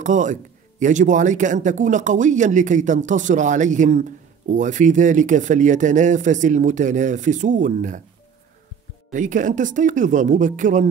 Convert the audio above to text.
أصدقائك. يجب عليك أن تكون قويا لكي تنتصر عليهم، وفي ذلك فليتنافس المتنافسون. عليك أن تستيقظ مبكرا.